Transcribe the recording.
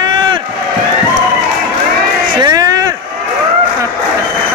शेर।